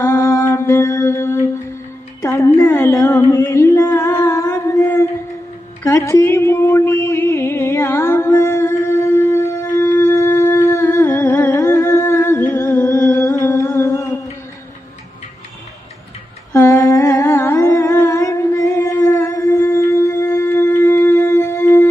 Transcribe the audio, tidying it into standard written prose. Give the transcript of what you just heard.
தன்னலம் இல்லாத கச்சிமுனி அவர்.